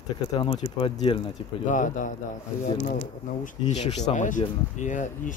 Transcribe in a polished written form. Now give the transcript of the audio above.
Так это оно типа отдельно типа идет, да? Да. Ты Отдельно. Одно наушники И ищешь сам одеваешь отдельно. И.